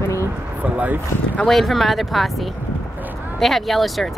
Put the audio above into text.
For life. I'm waiting for my other posse. They have yellow shirts.